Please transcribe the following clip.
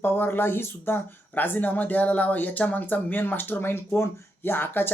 पवारलाही सुद्धा राजीनामा द्यायला लावा. याच्या मागचा main master mind कोण? या आकाच्या.